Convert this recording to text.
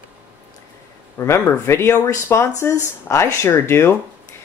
Remember video responses? I sure do.